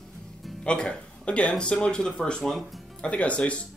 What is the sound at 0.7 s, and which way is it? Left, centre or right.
Speech, left.